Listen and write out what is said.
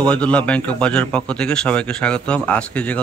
Obaidullah Bangkok বাজারের পক্ষ থেকে সবাইকে স্বাগতম। আজকে যে